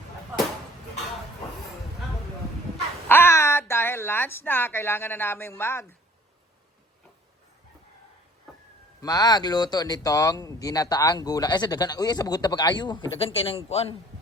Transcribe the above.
Ah, dahil lunch na, kailangan na namin magluto nitong ginataang gulay. Ay, sa dagan, uy, sa bugot na pag-ayo. Dagan kay ng kuan.